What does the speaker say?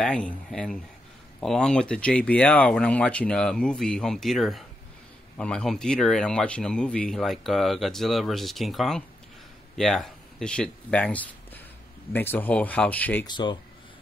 Banging. And along with the JBL, when I'm watching a movie, home theater, on my home theater, and I'm watching a movie like Godzilla versus King Kong, yeah, this shit bangs, makes the whole house shake. So